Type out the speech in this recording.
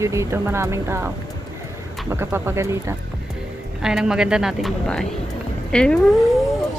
Dito, maraming tao. Baka papagalitan. Ay, nang maganda nating babae. Ew.